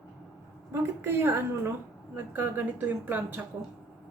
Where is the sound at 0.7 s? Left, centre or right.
Right.